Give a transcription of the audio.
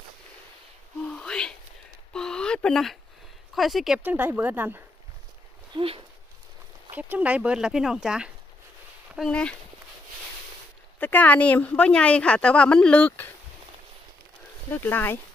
โอ้ย ป๊าด ปะนะ ข้อยสิเก็บจั่งใดเบิดนั่น เก็บจั่งใดเบิดล่ะพี่น้องจ๋า เบิ่งแน่ ตะกร้านี่บ่ใหญ่ค่ะ แต่ว่ามันลึก ลึกหลาย